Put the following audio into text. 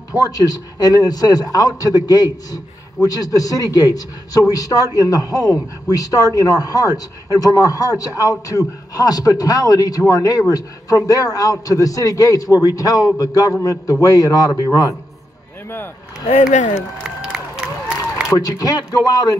Porches, and then it says out to the gates, which is the city gates. So we start in the home, we start in our hearts, and from our hearts out to hospitality to our neighbors, from there out to the city gates where we tell the government the way it ought to be run. Amen. Amen. But you can't go out and